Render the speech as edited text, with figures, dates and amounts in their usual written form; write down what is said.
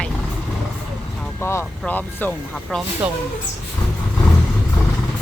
เราก็พร้อมส่งค่ะ พร้อมส่ง